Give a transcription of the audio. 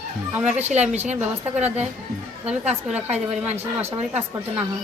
আমরা একটা সেলাই মেশিনের ব্যবস্থা করে দেয়, আমি কাজ করে খাইতে পারি, মানুষের বাসা বাড়ি কাজ করতে না হয়।